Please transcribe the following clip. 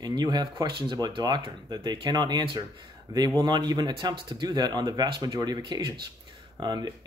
and you have questions about doctrine that they cannot answer, they will not even attempt to do that on the vast majority of occasions.